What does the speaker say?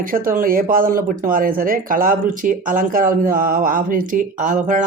నక్షత్రంలో ఏ పాదంలో పుట్టిన వారైనా సరే కళాభిరుచి, అలంకారాల మీద ఆభిరుచి, ఆభరణ.